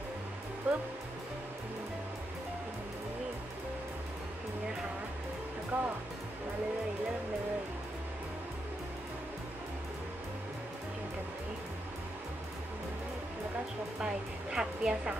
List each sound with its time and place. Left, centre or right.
0.7 s speech: right
5.7 s speech: right
14.0 s music: centre